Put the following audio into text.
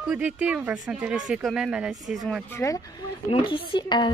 D'été, on va s'intéresser quand même à la saison actuelle. Donc ici à